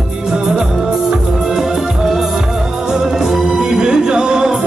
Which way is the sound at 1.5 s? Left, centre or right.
Centre.